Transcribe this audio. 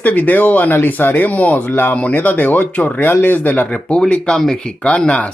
Este video analizaremos la moneda de 8 reales de la República Mexicana.